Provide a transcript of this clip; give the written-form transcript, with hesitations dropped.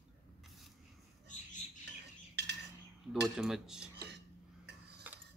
2 चम्मच।